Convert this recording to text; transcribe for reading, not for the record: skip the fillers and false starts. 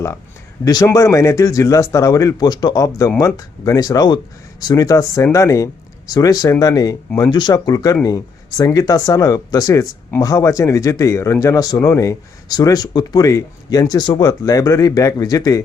डिसेंबर महिन्यातील जिल्हा स्तरावरील post of the month Ganesh Raut, Sunita Saindane, Suresh Saindane, Manjusha Kulkarni, Sangeeta Sanap तसेच महावाचन विजेते रंजना सोनवणे, सुरेश उत्पुरे यांचेसोबत लायब्ररी बॅग विजेते.